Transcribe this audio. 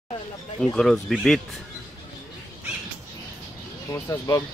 Un Crosby Beat. ¿Cómo estás, Bob?